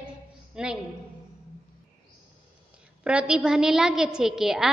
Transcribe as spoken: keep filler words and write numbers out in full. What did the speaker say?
નહીં. પ્રતિભાને લાગે છે કે આ.